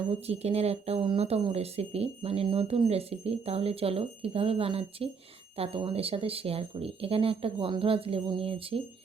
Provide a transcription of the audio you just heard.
চিকেনের একটা অন্যতম রেসিপি, মানে নতুন রেসিপি। তাহলে চলো কিভাবে বানাচ্ছি তা তোমাদের সাথে শেয়ার করি। এখানে একটা গন্ধরাজ লেবু নিয়েছি।